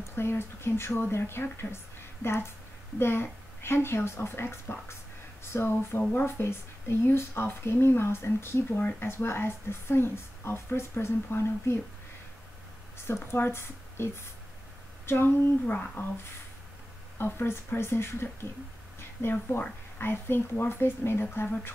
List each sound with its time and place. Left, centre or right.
0.0 s a woman's voice: left
12.9 s speech: left
15.6 s speech: left
17.2 s a woman's voice: left
20.0 s speech: left